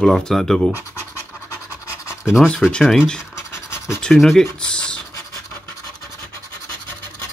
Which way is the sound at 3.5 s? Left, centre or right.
Left.